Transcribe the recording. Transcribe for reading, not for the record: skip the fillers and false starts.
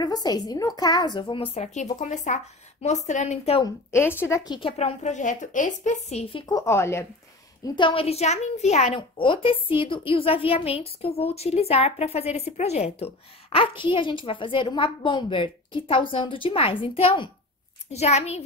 Vocês. E no caso, eu vou mostrar aqui, vou começar mostrando, então, este daqui, que é pra um projeto específico, olha. Então, eles já me enviaram o tecido e os aviamentos que eu vou utilizar pra fazer esse projeto. Aqui, a gente vai fazer uma bomber, que tá usando demais. Então, já me